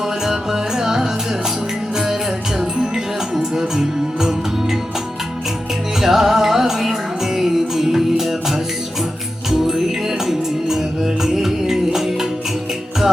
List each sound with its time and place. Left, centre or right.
0.3 s music: centre
2.6 s music: centre
6.0 s music: centre
9.5 s music: centre